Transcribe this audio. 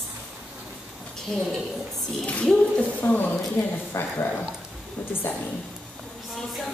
Okay, let's see. You with the phone right here in the front row. What does that mean?